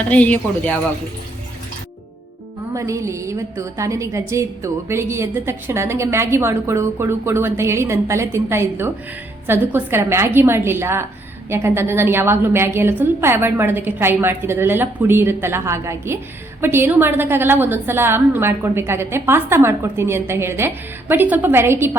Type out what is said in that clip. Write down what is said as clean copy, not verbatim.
ಹೀಗೆ ಕೊಡುದು ಯಾವಾಗಲೂ. ನಮ್ಮ ಮನೇಲಿ ಇವತ್ತು ತಾನೇನಿಗೆ ರಜೆ ಇತ್ತು. ಬೆಳಿಗ್ಗೆ ಎದ್ದ ತಕ್ಷಣ ನನಗೆ ಮ್ಯಾಗಿ ಮಾಡು, ಕೊಡು ಕೊಡು ಕೊಡು ಅಂತ ಹೇಳಿ ನನ್ನ ತಲೆ ತಿಂತಾ ಇದ್ದು. ಸೊ ಅದಕ್ಕೋಸ್ಕರ ಮ್ಯಾಗಿ ಮಾಡಲಿಲ್ಲ. ಯಾಕಂತಂದ್ರೆ ನಾನು ಯಾವಾಗಲೂ ಮ್ಯಾಗಿ ಎಲ್ಲ ಸ್ವಲ್ಪ ಅವಾಯ್ಡ್ ಮಾಡೋದಕ್ಕೆ ಟ್ರೈ ಮಾಡ್ತೀನಿ, ಅದರಲ್ಲೆಲ್ಲ ಪುಡಿ ಇರುತ್ತಲ್ಲ ಹಾಗಾಗಿ. ಬಟ್ ಏನೂ ಮಾಡೋದಕ್ಕಾಗಲ್ಲ, ಒಂದೊಂದ್ಸಲ ಮಾಡ್ಕೊಡ್ಬೇಕಾಗತ್ತೆ. ಪಾಸ್ತಾ ಮಾಡ್ಕೊಡ್ತೀನಿ ಅಂತ ಹೇಳಿದೆ. ಬಟ್ ಇದು ಸ್ವಲ್ಪ ವೆರೈಟಿ.